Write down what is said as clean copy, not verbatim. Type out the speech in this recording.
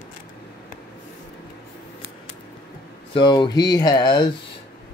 So he has